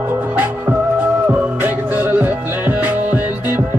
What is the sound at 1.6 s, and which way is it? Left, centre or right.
Music, right.